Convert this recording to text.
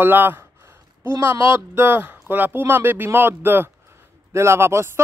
La Puma Mod, con la Puma Baby Mod della Vapostore.